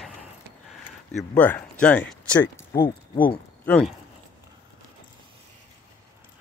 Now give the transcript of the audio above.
Your boy, James J. Woo Woo Jr.